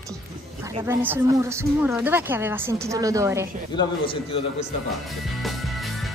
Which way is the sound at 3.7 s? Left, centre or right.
Centre.